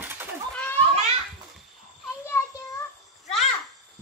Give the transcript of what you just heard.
Em vô chưa? Ra.